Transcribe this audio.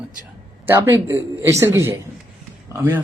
আচ্ছা। তা আপনি এসছেন কিসে? আমি।